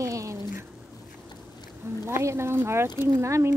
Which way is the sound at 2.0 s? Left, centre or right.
Right.